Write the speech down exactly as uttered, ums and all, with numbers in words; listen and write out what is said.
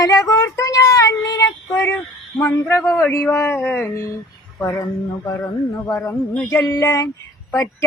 കോർത്തു ഞാൻ നിനക്കൊരു മന്ത്രകോടി വാങ്ങി, പറന്നു പറന്നു പറന്നു ചെല്ലാൻ പറ്റ.